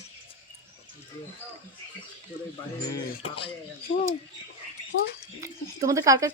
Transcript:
তোমাদের কার কার?